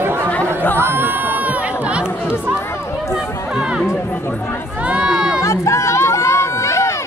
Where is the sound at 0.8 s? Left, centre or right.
Right.